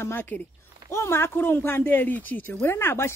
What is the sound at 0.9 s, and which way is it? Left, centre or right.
Speech, left.